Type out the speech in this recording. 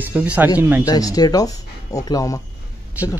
इस पे भी सार्किन मेंशन है। The state of Oklahoma.